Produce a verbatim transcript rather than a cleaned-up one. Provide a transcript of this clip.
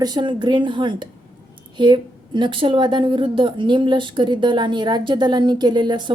Operation green Hunt हे नक्षलवाद्यांविरुद्ध निमलष्करी दल आणि राज्य दलांनी केलेल्या.